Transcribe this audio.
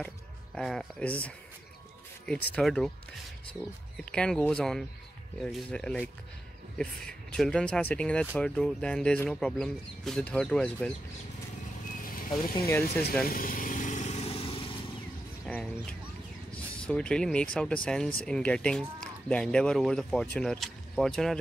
Is its third row, so it can goes on. Like if children are sitting in the third row, then there's no problem with the third row as well. Everything else is done, and so it really makes out a sense in getting the Endeavour over the Fortuner. Fortuner.